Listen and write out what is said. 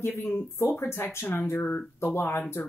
Giving full protection under the law, under